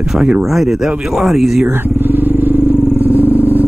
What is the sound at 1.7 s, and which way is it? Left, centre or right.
Vehicle, right.